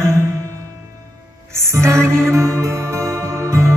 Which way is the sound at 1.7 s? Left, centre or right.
Right.